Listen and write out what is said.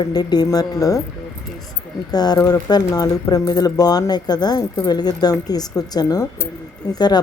అండి డీమార్ట్లో. ఇంకా 60 రూపాయలు 4 ప్రమిదలు బాగున్నాయి కదా, ఇంకా వెలిగిద్దామని తీసుకొచ్చాను. ఇంకా.